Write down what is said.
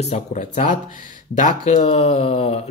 S-a curățat. Dacă